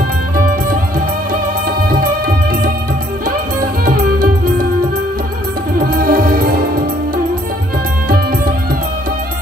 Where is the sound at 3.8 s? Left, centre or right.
Right.